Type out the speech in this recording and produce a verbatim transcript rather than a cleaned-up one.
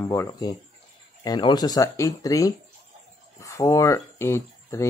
Okay. And also sa eight three, four eight three.